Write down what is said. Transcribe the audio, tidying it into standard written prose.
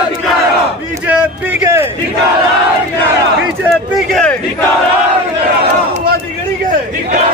ಬಿಜೆಪಿಗೆ, ಬಿಜೆಪಿಗೆ, ವಾದಿಗಳಿಗೆ.